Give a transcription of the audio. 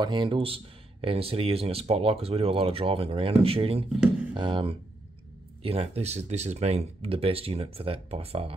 Handles, and instead of using a spotlight, because we do a lot of driving around and shooting, you know, this has been the best unit for that by far.